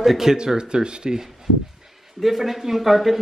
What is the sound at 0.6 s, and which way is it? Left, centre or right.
Speech, right.